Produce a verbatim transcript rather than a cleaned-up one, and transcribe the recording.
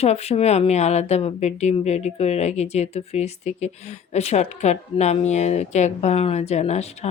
সবসময় আমি আলাদাভাবে ডিম রেডি করে রাখি, যেহেতু ফ্রিজ থেকে শর্টকাট নামিয়ে কেক বানানো যায় না।